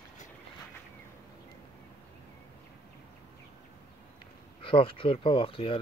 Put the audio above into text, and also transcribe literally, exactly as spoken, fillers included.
Uşaq körpə vaxtı yəni.